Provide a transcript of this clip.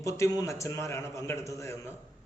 33 അച്ഛന്മാരാണ് പങ്കെടുത്തത് എന്ന്.